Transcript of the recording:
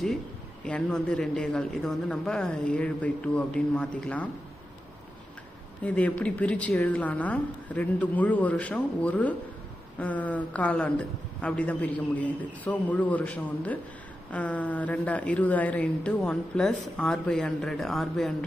என் வந்து 2.25. இதை வந்து நம்ம 7/2 அப்படின்னு மாற்றிக்கலாம். இது எப்படி பிரித்து எழுதலான்னா, 2 முழு வருஷம் ஒரு காலாண்டு அப்படி தான் பிரிக்க முடியும் இது. ஸோ முழு வருஷம் வந்து 20,000 into 1 plus R by 100, R by 100.